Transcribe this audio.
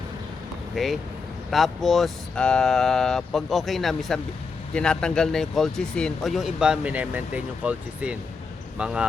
Okay? Tapos, pag okay na, minsan tinatanggal na yung colchicine o yung iba, mine-maintain yung colchicine. Mga